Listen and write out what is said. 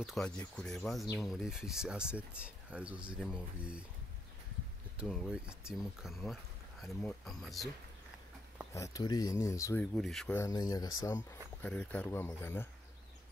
Twagiye kureba zimwe muri fixed asset, arizo ziri mu mitungo itimukanwa, harimo amazu. Aha turi, iyi ni inzu igurishwa hano i Nyagasambu mu karere ka Rwamagana.